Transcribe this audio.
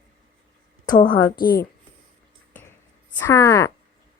더하기 4.